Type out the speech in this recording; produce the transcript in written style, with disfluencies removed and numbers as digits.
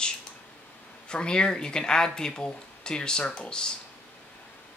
From here, you can add people to your circles.